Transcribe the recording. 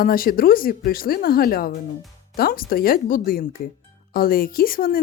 А наші друзі прийшли на галявину. Там стоять будинки, але якісь вони